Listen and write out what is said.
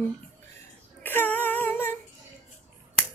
Calling.